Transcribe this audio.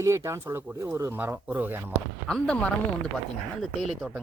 எலியேட்டான்னு சொல்லக்கூடிய ஒரு மரம், ஒரு வகையான மரம். அந்த மரமும் வந்து பார்த்திங்கன்னா இந்த தேயிலை தோட்டம்.